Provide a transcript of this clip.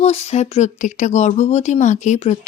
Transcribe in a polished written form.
অবস্থায় প্রত্যেকটা গর্ভবতী মাকেই প্রত্যেক।